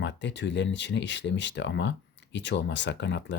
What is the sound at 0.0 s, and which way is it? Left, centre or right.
Speech, left.